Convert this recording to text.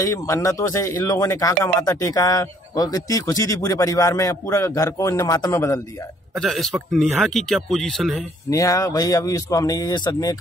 मन्नतों से इन लोगों ने कहाँ कहाँ माथा टेका और कितनी खुशी थी पूरे परिवार में, पूरा घर को इन माता में बदल दिया है। अच्छा, इस वक्त नेहा की क्या पोजीशन है? नेहा वही अभी इसको हमने ये सदमे।